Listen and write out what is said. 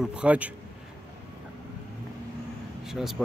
Խաչ։ Сейчас.